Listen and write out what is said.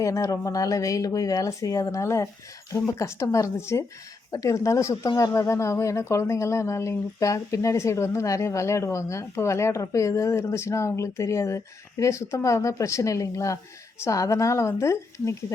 ஏன்னா ரொம்ப நாளாக வெயில் போய் வேலை செய்யாதனால ரொம்ப கஷ்டமாக இருந்துச்சு. பட் இருந்தாலும் சுத்தமாக இருந்தால் தானே ஆகும். ஏன்னா குழந்தைங்கள்லாம் நாளை இங்கே பின்னாடி சைடு வந்து நிறைய விளையாடுவாங்க. இப்போ விளையாடுறப்ப எதாவது இருந்துச்சுன்னா அவங்களுக்கு தெரியாது. இதே சுத்தமாக இருந்தால் பிரச்சனை இல்லைங்களா? ஸோ அதனால் வந்து இன்றைக்கி.